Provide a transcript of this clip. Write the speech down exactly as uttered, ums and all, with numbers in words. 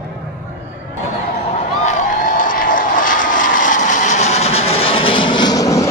(no speech)